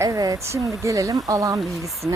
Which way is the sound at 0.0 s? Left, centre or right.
Right.